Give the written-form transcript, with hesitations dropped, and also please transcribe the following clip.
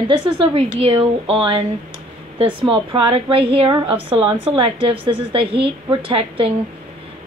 And this is a review on this small product right here of Salon Selectives. This is the heat protecting